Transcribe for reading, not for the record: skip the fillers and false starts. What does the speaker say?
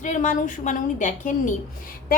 মানুষ, মানে উনি দেখেননি।